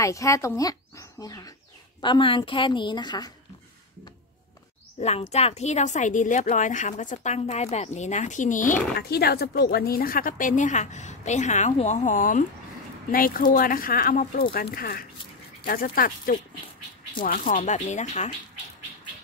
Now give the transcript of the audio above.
ส่แค่ตรงเนี้ยนี่ค่ะ ประมาณแค่นี้นะคะ หลังจากที่เราใส่ดินเรียบร้อยนะคะมันก็จะตั้งได้แบบนี้นะ ทีนี้ที่เราจะปลูกวันนี้นะคะ ก็เป็นเนี่ยค่ะ ไปหาหัวหอม ในครัวนะคะ เอามาปลูกกันค่ะ เราจะตัดจุก หัวหอมแบบนี้นะคะ